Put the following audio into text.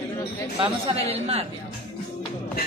Vamos a ver el mar.